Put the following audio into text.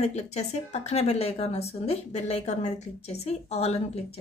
Click చేసి పక్కనే bell icon వస్తుంది. బెల్ ఐకాన్ మీద క్లిక్ చేసి ఆల్ అని క్లిక్.